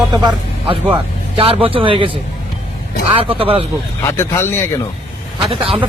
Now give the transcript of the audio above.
কতবার আসবো আর? 4 বছর হয়ে গেছে, আর কতবার আসবো? হাতে থাল নিয়ে কেন? হাতে তো আমরা।